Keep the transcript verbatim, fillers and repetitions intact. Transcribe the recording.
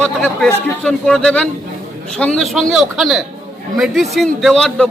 তাকে প্রেসক্রিপশন করে দেবেন, সঙ্গে সঙ্গে ওখানে মেডিসিন দেওয়ার।